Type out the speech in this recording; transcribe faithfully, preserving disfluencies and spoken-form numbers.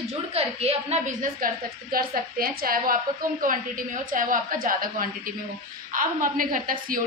जुड़ करके अपना बिजनेस कर सकते कर सकते हैं, चाहे वो आपका कम क्वांटिटी में हो, चाहे वो आपका ज़्यादा क्वांटिटी में हो। आप हम अपने घर तक सी ओ।